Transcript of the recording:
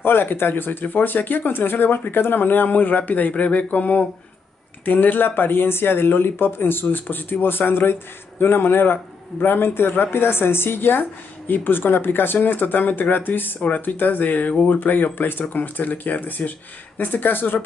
Hola, ¿qué tal? Yo soy Triforce y aquí a continuación les voy a explicar de una manera muy rápida y breve cómo tener la apariencia del Lollipop en sus dispositivos Android de una manera realmente rápida, sencilla y pues con aplicaciones totalmente gratis o gratuitas de Google Play o Play Store, como ustedes le quieran decir. En este caso es